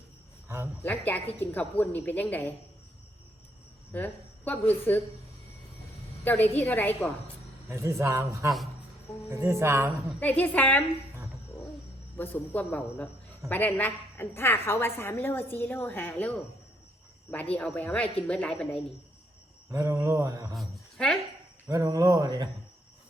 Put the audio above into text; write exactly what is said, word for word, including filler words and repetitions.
ครับ หลังจากที่กินข้าวปุ้นนี่เป็นยังไงฮะความรู้สึก เจ้าได้ที่เท่าไหร่ก่อน ในที่สามครับในที่สาม ได้ที่สามโอ้ยบ่สมความเบาเนาะปานนั้นวะอันถ้าเขาว่าสามโลสี่โลห้าโลบาดนี้เอาไปเอามากินเบิดหลายปานใดนี่ ไม่ลงโล่นะครับ ฮะ ไม่ลงโล่เลยครับ